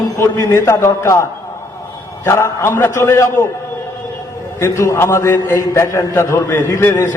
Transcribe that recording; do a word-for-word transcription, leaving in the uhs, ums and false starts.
কর্মী নেতা দরকার, যারা আমরা চলে যাব কিন্তু আমাদের এই ব্যাটনটা ধরবে, রিলে রেস।